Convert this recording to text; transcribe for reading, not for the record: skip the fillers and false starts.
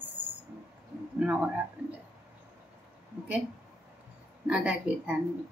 I don't know what happened there. Okay, now that we're done with